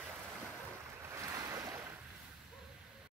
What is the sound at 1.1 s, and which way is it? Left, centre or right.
Waves, right.